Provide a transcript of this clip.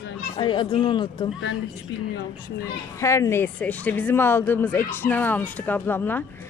Ay, adını unuttum. Ben de hiç bilmiyorum şimdi. Her neyse işte bizim aldığımız Action'dan almıştık ablamla.